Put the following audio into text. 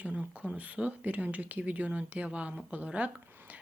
Videonun konusu bir önceki videonun devamı olarak.